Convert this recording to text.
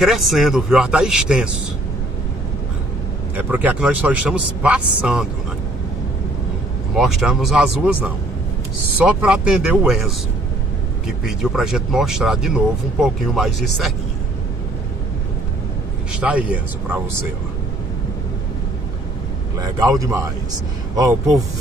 Crescendo, viu? Já tá extenso. É porque aqui nós só estamos passando, né? Mostramos as ruas, não. Só para atender o Enzo, que pediu pra gente mostrar de novo um pouquinho mais de Serrinha. Está aí, Enzo, para você, ó. Legal demais. Ó, o povo.